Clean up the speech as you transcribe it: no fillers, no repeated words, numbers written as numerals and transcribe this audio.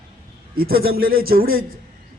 इथे जमलेले जेवढे